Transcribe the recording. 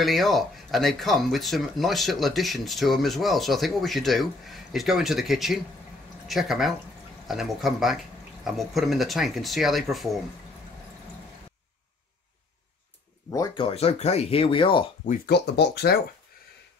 Really are, and they've come with some nice little additions to them as well. So I think what we should do is go into the kitchen, check them out, and then we'll come back and we'll put them in the tank and see how they perform. Right guys, okay, here we are. We've got the box out.